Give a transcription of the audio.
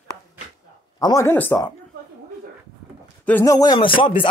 I'm not going to stop. There's no way I'm going to stop this.